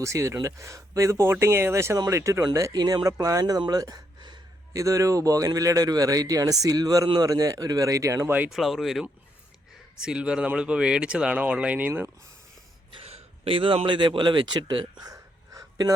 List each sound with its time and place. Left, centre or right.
0.0 s speech: right
2.7 s a man's voice: right
3.7 s gasp: right
4.7 s a man's voice: right
8.4 s speech: centre; by 12.1 s right
13.6 s speech: right
15.0 s a sound: right